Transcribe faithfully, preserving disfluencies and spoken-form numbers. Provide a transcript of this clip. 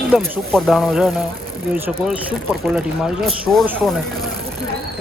એકદમ સુપર દાણો છે અને જોઈ શકો, સુપર ક્વોલિટી માલ છે. સોળસો ને.